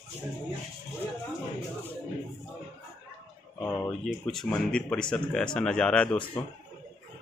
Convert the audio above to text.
और ये कुछ मंदिर परिषद का ऐसा नज़ारा है दोस्तों।